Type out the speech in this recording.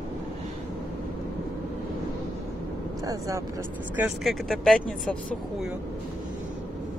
Да запросто. Скажет, как это пятница в сухую.